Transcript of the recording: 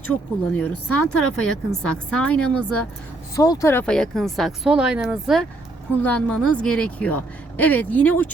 Çok kullanıyoruz. Sağ tarafa yakınsak sağ aynamızı, sol tarafa yakınsak sol aynanızı kullanmanız gerekiyor. Evet, yine uç.